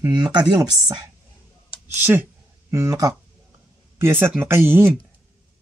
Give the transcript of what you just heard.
النقا ديال بصح، شيه النقا، بياسات نقيين.